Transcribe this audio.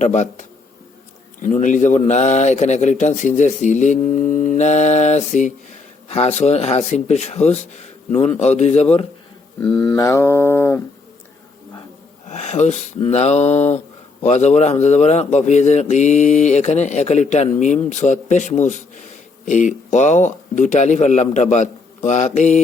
বাদ। নুন আলি জবর না, এখানে একালিফ টান, সিন জের সি, লিন্নাসি, হাসিন পেশ হুস, নুন ও দুই জবর নাও, হুস নাও, ওয়া জবর হামজা জবর কফি কি, এখানে একালিফ টান, মিম সোয়াদ পেশ মুস, এই ওয়াও দুইটা আলিফ আর লামটা বাদ, ওয়াকি।